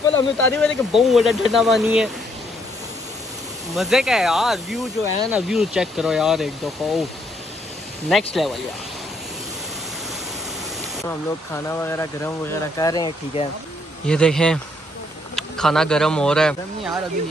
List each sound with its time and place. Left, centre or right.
0.0 s speech: centre
3.7 s speech: centre
8.1 s speech: centre
11.1 s speech: centre
14.0 s speech: centre